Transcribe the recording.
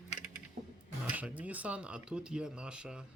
Наша Nissan, а тут є наша.